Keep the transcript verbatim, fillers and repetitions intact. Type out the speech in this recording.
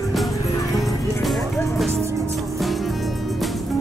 Walking the streets of.